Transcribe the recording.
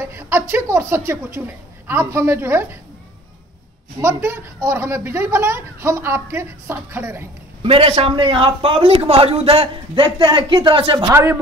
अच्छे को और सच्चे को चुने। आप हमें जो है मत दें और हमें विजयी बनाएं, हम आपके साथ खड़े रहेंगे। मेरे सामने यहाँ पब्लिक मौजूद है, देखते हैं किस तरह से भावी।